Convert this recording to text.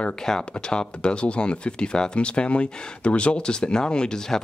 Cap atop the bezels on the 50 Fathoms family. The result is that not only does it have